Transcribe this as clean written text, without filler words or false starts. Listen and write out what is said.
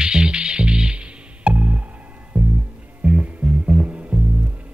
(no speech)